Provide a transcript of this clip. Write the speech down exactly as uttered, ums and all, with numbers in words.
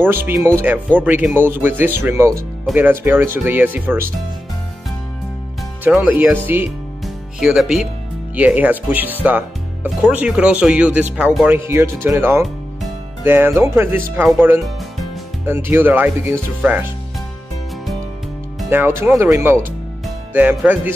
Four speed modes and four braking modes with this remote. Okay, let's pair it to the E S C first. Turn on the E S C, hear the beep? Yeah, it has push to start. Of course, you could also use this power button here to turn it on. Then don't press this power button until the light begins to flash. Now turn on the remote. Then press this